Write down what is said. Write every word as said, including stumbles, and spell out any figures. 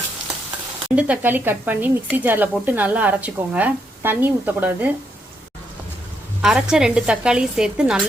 ரெண்டு தக்காளி கட் பண்ணி மிக்சி ஜாரில் போட்டு நல்லா அரைச்சிக்கோங்க. தண்ணி ஊற்றக்கூடாது. அரைச்ச ரெண்டு தக்காளியும் சேர்த்து நல்லா.